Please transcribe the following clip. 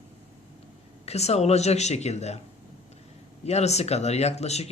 Kısa olacak şekilde yarısı kadar, yaklaşık.